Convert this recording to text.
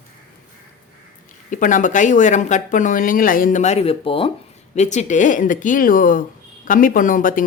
இப்போ நம்ம கை உயரம் கட் பண்ணுவோம் இல்லைங்களா, இந்த மாதிரி வைப்போம். வச்சுட்டு இந்த கீழ் கம்மி பண்ணுவோம் பார்த்தீங்களா.